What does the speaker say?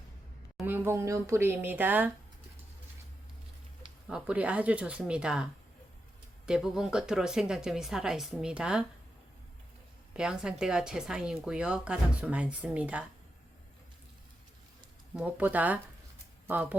복륜 뿌리입니다. 뿌리 아주 좋습니다. 대부분 끝으로 생장점이 살아 있습니다. 배양 상태가 최상이고요. 가닥수 많습니다. 무엇보다.